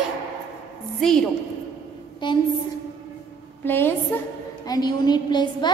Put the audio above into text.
0. Tens place and unit place by.